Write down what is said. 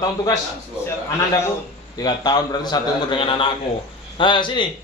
Tahun tugas? Anandaku? 3 tahun berarti satu umur dengan anakku. Nah, sini.